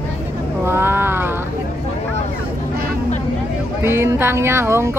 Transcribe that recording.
Wah. Bintangnya Hong.